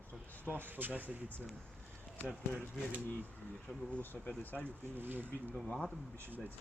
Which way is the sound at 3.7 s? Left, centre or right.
Centre.